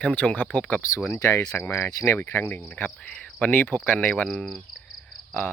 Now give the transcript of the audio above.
ท่านผู้ชมครับพบกับสวนใจสั่งมา Channel อีกครั้งหนึ่งนะครับ วันนี้พบกันในวัน